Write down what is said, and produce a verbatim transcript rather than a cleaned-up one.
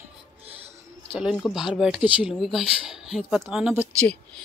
चलो इनको बाहर बैठ के छीलूंगी गाइस, ये पता ना बच्चे।